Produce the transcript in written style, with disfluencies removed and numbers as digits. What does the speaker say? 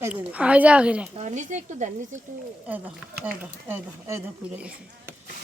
হয় যা। নিচে একটু দেন, নিচে একটু। এই দেখো, এই দেখো, এই দেখো, এই দেখো, পুড়ে গেছে।